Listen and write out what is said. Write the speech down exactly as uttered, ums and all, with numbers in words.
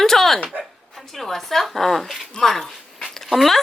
삼촌. 삼촌이 왔어? 어. 엄마는? 엄마?